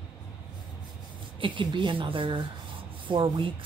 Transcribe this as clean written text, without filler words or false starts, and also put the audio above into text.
It could be another 4 weeks.